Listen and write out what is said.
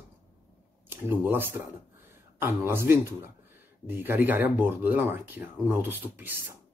Lungo la strada hanno la sventura di caricare a bordo della macchina un autostoppista.